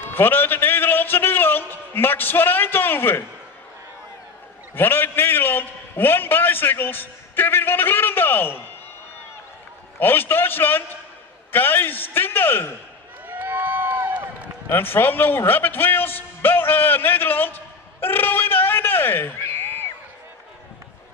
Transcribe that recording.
Vanuit het Nederlandse Nuland, Max van Eindhoven. Vanuit Nederland, One Bicycles, Kevin van Groenendaal. Aus Duitsland, Kai Stindel. And from the Rapid Wheels, Nederland, Rowena Heine.